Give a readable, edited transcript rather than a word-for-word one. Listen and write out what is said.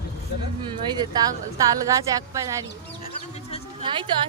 ওই যে তাল গাছ এক পায়ে দাঁড়িয়ে। এই তো।